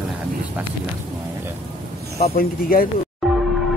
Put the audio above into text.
Antisipasi lah semua ya. Pak, poin ketiga itu.